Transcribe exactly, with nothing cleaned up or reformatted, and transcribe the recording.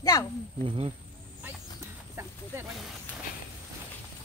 Ya. Uh-huh. Ay, zancudero ahí.